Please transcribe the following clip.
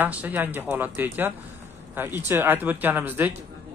Yaxshi, yangi holatda ekan. Ichi aytib o'tganimizdek.